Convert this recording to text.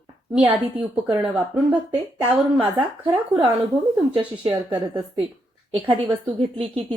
मी आधी ती उपकरणं वापरून बघते, त्यावरून माझा खराखुरा अनुभव मी तुमच्याशी शेअर करत असते. एखादी वस्तू घेतली की ती